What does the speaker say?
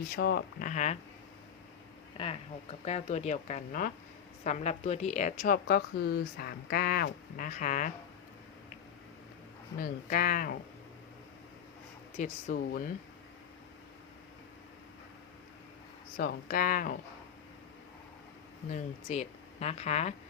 ชอบนะคะ6กับ 9 ตัวเดียวกันเนาะสำหรับตัวที่แอดชอบก็คือ 39 นะคะ 19 70 29 17 นะคะ